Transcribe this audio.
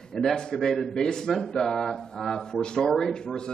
An excavated basement for storage versus